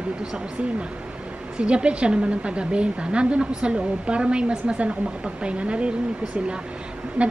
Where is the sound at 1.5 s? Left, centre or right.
Centre.